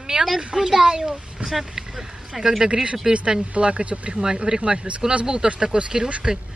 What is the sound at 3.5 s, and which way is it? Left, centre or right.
Speech, right.